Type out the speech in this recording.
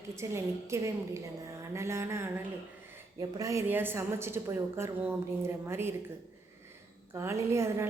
கிச்சனில் நிற்கவே முடியலங்க. அனலான அனல். எப்படா எதையாவது சமைச்சிட்டு போய் உட்காருவோம் அப்படிங்கிற மாதிரி இருக்குது காலையிலேயே. அதனால.